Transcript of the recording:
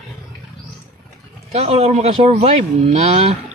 Kaon aron maka-survive na.